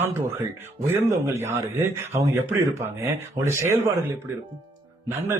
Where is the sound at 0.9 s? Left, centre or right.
Centre.